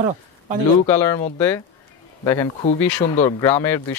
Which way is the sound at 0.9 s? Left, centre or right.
Centre.